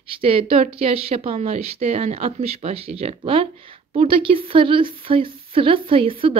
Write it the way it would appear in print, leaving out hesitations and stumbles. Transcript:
İşte 4 yaş yapanlar işte hani 60 başlayacaklar. Buradaki sıra sayısı da.